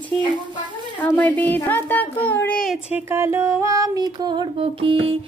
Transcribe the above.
আমায় বিধাতা করেছে কালো, আমি করব কি?